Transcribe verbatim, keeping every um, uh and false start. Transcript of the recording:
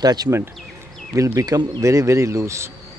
Attachment will become very, very loose.